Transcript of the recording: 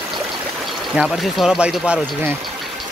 यहाँ पर से सौरभ भाई तो पार हो चुके हैं।